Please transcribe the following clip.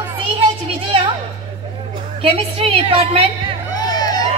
CH Vijaya, chemistry department.